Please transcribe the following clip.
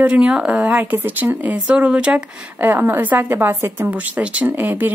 Görünüyor. Herkes için zor olacak. Ama özellikle bahsettiğim burçlar için bir